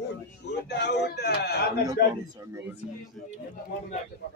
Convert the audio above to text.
Twamusanga balinze.